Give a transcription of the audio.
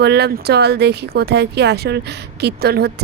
বললাম চল দেখি কোথায় কি আসল কীর্তন হচ্ছে।